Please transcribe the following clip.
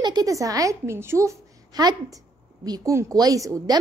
كده ساعات بنشوف حد بيكون كويس قدامنا.